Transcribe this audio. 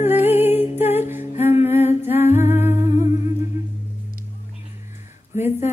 Lay that hammer down. With